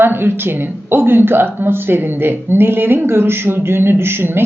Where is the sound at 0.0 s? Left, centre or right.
Right.